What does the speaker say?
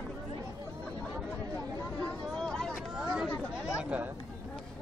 그러니까요.